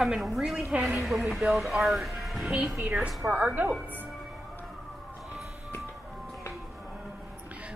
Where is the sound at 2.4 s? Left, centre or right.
Centre.